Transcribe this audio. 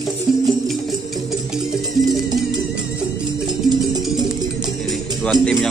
Ini dua tim yang